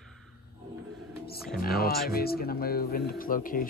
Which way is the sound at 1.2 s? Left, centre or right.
Left.